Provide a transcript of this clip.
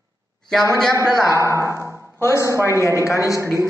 यामध्ये आपल्याला first point या ठिकाणी स्टडी.